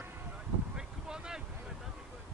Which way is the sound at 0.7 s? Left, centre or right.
Centre.